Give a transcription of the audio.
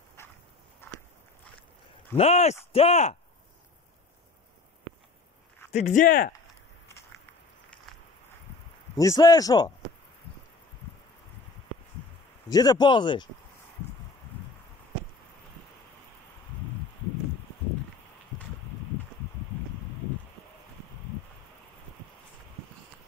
Настя! Ты где? Не слышу! Где ты ползаешь?